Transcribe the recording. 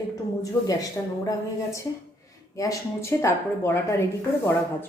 একটু মুছবো, গ্যাসটা নোংরা হয়ে গেছে। গ্যাস মুছে তারপরে বড়াটা রেডি করে বড়া ভাজবো।